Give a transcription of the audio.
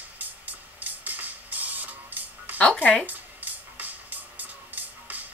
Okay.